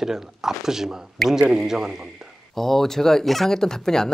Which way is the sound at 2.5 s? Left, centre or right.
Centre.